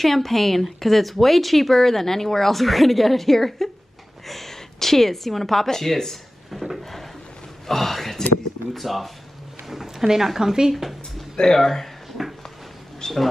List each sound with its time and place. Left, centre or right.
0.0 s speech: centre
7.6 s speech: centre
9.7 s speech: centre
10.7 s speech: centre
11.5 s speech: centre
13.0 s a man's voice: left